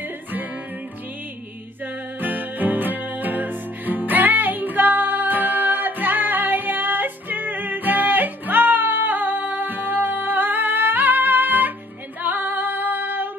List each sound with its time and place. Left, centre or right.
2.1 s music: right
12.2 s female singing: right